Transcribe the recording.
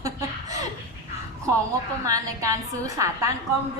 ของงบประมาณในการซื้อขาตั้งกล้องด้วย